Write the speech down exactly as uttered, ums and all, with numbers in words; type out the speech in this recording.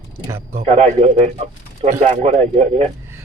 ครับก็ ก็ได้เยอะเลยครับสวนยางก็ได้เยอะเลย